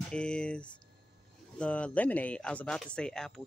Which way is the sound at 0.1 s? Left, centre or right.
Centre.